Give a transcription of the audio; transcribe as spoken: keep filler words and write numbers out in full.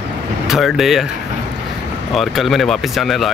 Third day है और कल मैंने वापस जाना है।